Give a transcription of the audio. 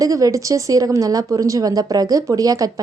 கடுகு வெடித்து சீரகம் நல்லா பொரிஞ்சு வந்த பிறகு பொடியாக கட்